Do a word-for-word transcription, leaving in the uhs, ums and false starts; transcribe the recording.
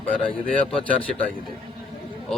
I R ಆಗಿದೆ ಅಥವಾ charge sheet ಆಗಿದೆ.